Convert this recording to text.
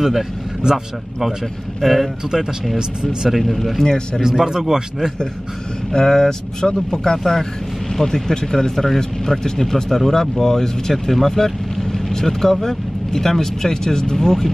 Wydech. Zawsze w aucie. Tak. Tutaj też nie jest seryjny wydech. Nie jest seryjny. Jest bardzo głośny. Z przodu po katach, po tych pierwszych katalizatorach jest praktycznie prosta rura, bo jest wycięty muffler środkowy i tam jest przejście z 2,5.